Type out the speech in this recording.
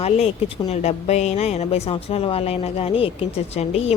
వాళ్ళే ఎక్కించుకునే 70 అయినా 80 సంవత్సరాల వాళ్ళైనా కానీ ఎక్కించవచ్చండి.